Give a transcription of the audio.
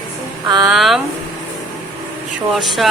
আম, শসা।